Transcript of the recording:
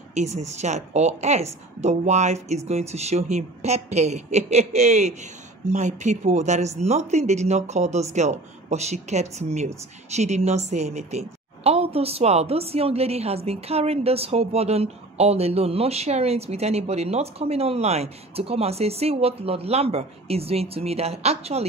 Is his child, or else the wife is going to show him pepper. My people, there is nothing they did not call this girl, but she kept mute. She did not say anything. All this while, this young lady has been carrying this whole burden all alone, not sharing it with anybody, not coming online to come and say, see what Lord Lambert is doing to me, that actually